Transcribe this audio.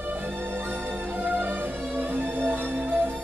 (no speech)